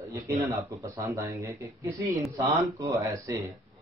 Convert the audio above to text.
यकीनन आपको पसंद आएंगे कि किसी इंसान को ऐसे।